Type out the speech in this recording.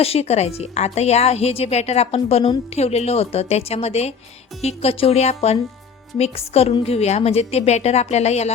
कशी करायची. आता हे जे बॅटर आपण बनवून ठेवलेलं होतं त्याच्यामध्ये ही कचोरी आपण मिक्स करून घेऊया, म्हणजे ते बॅटर आपल्याला याला.